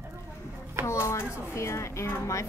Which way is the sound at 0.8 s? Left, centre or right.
Left.